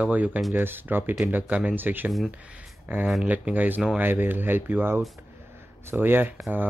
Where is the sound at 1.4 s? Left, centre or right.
Right.